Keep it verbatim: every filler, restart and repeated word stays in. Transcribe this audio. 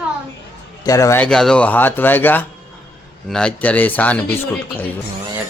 ત્યારે વાગ્યા જો હાથ વાગ્યા ને અત્યારે એ સાન બિસ્કુટ ખાઈ છે. અહીંયા.